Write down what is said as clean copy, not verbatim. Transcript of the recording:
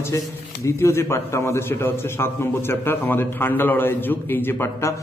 দ্বিতীয় যে পার্টটা আমাদের সেটা হচ্ছে 7 নম্বর চ্যাপ্টার, আমাদের ঠান্ডা লড়াইয়ের যুগ, এই যে পার্টটা।